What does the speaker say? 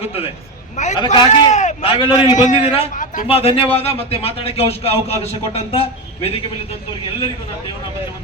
ಆಗುತ್ತದೆ. ಅದಕ್ಕಾಗಿ ನಾವೆಲ್ಲರೂ ಇಲ್ಲಿ ಬಂದಿದ್ದೀರಾ, ತುಂಬಾ ಧನ್ಯವಾದ. ಮತ್ತೆ ಮಾತಾಡಕ್ಕೆ ಅವಕಾಶ ಕೊಟ್ಟಂತ ವೇದಿಕೆ ಮೇಲೆ ಇದ್ದಂತವ್ರಿಗೆ ಎಲ್ಲರಿಗೂ ನಾನು ದೇವರ ನಾಮದಲ್ಲಿ.